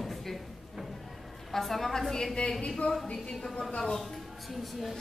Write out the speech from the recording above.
Pasamos al siguiente equipo, distinto portavoz. Sí.